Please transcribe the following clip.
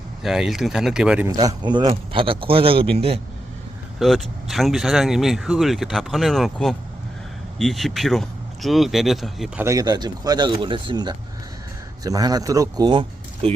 자, 1등 산업개발입니다. 오늘은 바닥 코어 작업인데 저 장비 사장님이 흙을 이렇게 다 퍼내놓고 이 깊이로 쭉 내려서 이 바닥에다 지금 코어 작업을 했습니다. 지금 하나 뚫었고 또.